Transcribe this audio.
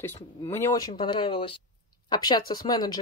То есть мне очень понравилось общаться с менеджером.